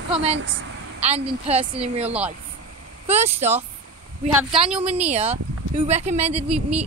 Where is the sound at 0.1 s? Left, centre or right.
Centre.